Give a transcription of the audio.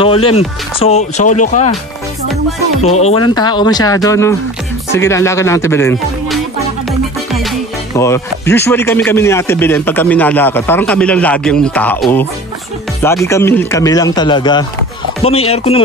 Solemn. So, solo ka. Oo, walang tao masyado, no? Sige lang, lakad lang, Ate Belen. Oo. Usually kami ni Ate Belen, pag kami nalakad, parang kami lang lagi ang tao. Lagi kami lang talaga. Ba, may aircon naman.